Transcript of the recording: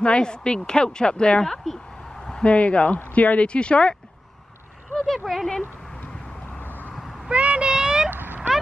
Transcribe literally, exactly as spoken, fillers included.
Nice big couch up there. There you go. Do you, are they too short? Look at Brandon. Brandon!